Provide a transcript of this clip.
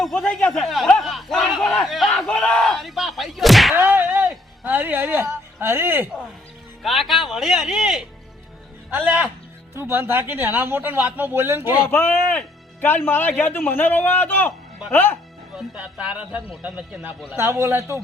ઉભો થઈ ગયા છે. હા? આગો રે, આગો રે. હરીબા ભાઈ ગયો. એ, એ, હરી હરી હરી. કાકા વળી હરી. અલ્યા, તું બંધ થાકીને એના મોટા વાતમાં બોલે ને કે. ઓ ભાઈ, કાલ મારા ઘેર તું મને રોવા હતો, હા? તારા સાથ મોટા વચ્ચે ના બોલાય. ના બોલાય તું.